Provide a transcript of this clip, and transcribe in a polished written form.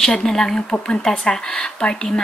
Jed na lang yung pupunta sa party.